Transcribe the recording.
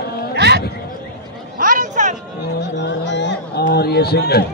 और ये सिंगल।